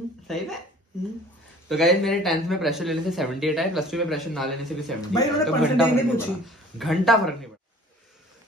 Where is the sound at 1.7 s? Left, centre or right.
Centre.